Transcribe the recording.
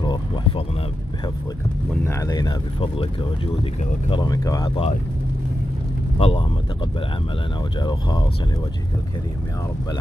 واحفظنا بحفظك، من علينا بفضلك وجودك وكرمك وعطائك. اللهم تقبل عملنا واجعله خالصا لوجهك الكريم يا رب.